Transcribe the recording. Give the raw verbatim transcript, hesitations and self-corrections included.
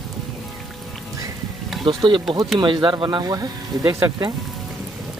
दोस्तों ये बहुत ही मज़ेदार बना हुआ है, ये देख सकते हैं।